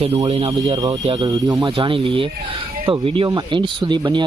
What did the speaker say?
ડુંગળીના બજાર ભાવ તે આગળ વિડીયોમાં જાણી લઈએ, તો વિડીયોમાં એન્ડ સુધી બન્યા.